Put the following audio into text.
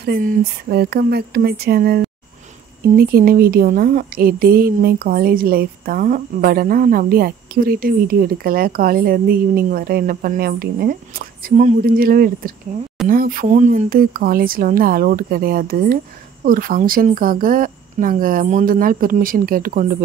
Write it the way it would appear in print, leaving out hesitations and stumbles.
Friends, welcome back to my channel. இன்றைக்கி என்ன வீடியோனா, a day in my college life தான். But ஆனால் நான் அப்படியே அக்யூரேட்டாக வீடியோ எடுக்கலை. காலையிலேருந்து ஈவினிங் வர என்ன பண்ணேன் அப்படின்னு சும்மா முடிஞ்சளவு எடுத்திருக்கேன். ஆனால் ஃபோன் வந்து காலேஜில் வந்து அலோடு கிடையாது. ஒரு ஃபங்க்ஷனுக்காக நாங்கள் 3 நாள் பெர்மிஷன் கேட்டு கொண்டு போய்.